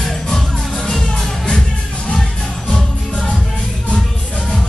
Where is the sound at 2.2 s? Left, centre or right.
Centre.